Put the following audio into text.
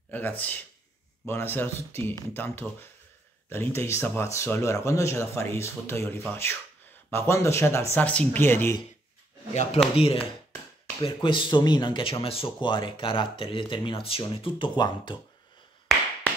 Ragazzi, buonasera a tutti. Intanto dall'Interista pazzo. Allora, quando c'è da fare gli sfottò io li faccio. Ma quando c'è da alzarsi in piedi e applaudire per questo Milan che ci ha messo cuore, carattere, determinazione, tutto quanto.